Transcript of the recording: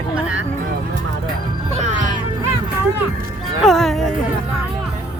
โอ้ย